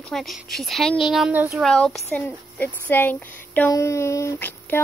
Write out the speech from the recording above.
She's hanging on those ropes, and it's saying, don't.